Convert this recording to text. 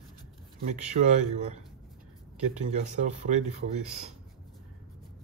Make sure you are getting yourself ready for this.